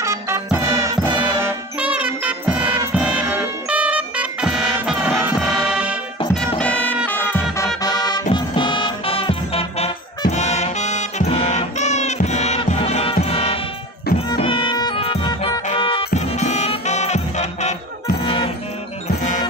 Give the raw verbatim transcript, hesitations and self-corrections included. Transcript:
(no speech)